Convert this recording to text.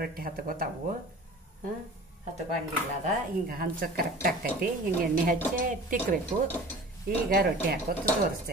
ರೊಟ್ಟಿ ಹತ್ಕೋತಾವು, ಹತ್ಕೋಂಗಿಲ್ಲ ಅದ. ಹಿಂಗೆ ಹಂಚ ಕರೆಕ್ಟ್ ಆಕೈತಿ. ಹಿಂಗೆ ಎಣ್ಣೆ ಹಚ್ಚಿ ತಿಕ್ಕಬೇಕು. ಈಗ ರೊಟ್ಟಿ ಹಾಕೋತ ತೋರಿಸ್ತೇನೆ.